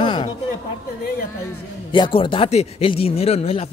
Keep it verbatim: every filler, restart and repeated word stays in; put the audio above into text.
No, que de parte de ella está diciendo. Y acordate, el dinero no es la